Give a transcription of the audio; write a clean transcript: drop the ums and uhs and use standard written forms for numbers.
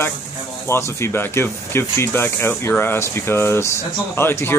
Lots of feedback. Give feedback out your ass, because I like to hear.